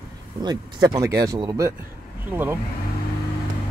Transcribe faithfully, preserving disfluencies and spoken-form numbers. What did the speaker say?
I'm gonna step on the gas a little bit, just a little.